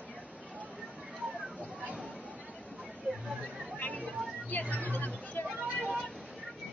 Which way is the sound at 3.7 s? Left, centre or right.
Left.